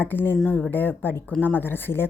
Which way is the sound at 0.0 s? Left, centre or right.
Left.